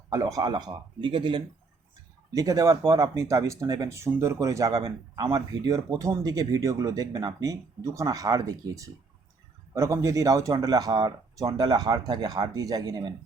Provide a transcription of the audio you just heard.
আল্লাহ আল্লাহ লিখে দিলেন। লিখে দেওয়ার পর আপনি তাবিজটা নেবেন, সুন্দর করে জাগাবেন। আমার ভিডিওর প্রথম দিকে ভিডিওগুলো দেখবেন, আপনি দুখানা হাড় দেখিয়েছি। ওরকম যদি রাও চণ্ডালে হাড়, চণ্ডালে হাড় থাকে, হাড় দিয়ে জাগিয়ে নেবেন।